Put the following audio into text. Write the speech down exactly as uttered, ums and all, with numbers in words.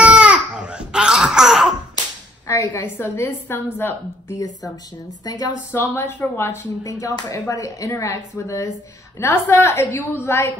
All right. All right, guys, so this sums up the assumptions. Thank y'all so much for watching. Thank y'all for everybody that interacts with us. And also, if you like